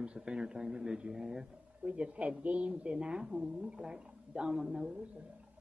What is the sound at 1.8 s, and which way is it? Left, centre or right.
A woman's voice, right.